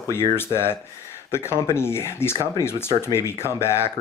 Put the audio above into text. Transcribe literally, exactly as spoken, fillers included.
Years that the company, these companies would start to maybe come back.